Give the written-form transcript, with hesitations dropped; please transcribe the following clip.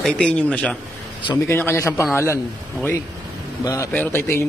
Titanium na siya. So may kanya-kanya siyang pangalan. Okay? Pero titanium.